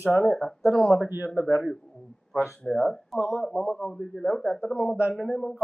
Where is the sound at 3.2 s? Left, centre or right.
Left.